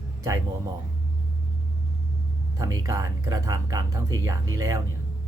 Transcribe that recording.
ใจมัวหมอง ถ้ามีการกระทำกรรมทั้งสี่อย่างนี้แล้วเนี่ย